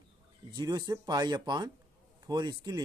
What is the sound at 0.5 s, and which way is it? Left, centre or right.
Speech, centre.